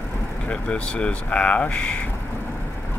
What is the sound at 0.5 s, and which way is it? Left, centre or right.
Speech, centre.